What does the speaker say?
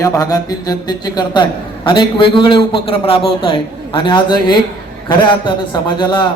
या भागातील जनतेची करताय, अनेक वेगवेगळे उपक्रम राबवताय आणि आज एक खऱ्या अर्थानं समाजाला.